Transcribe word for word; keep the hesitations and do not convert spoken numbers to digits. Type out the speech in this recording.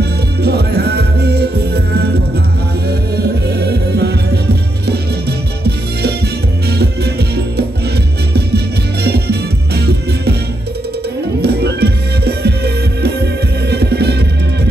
คอยหามิถุนาก็ผ่านเลยไป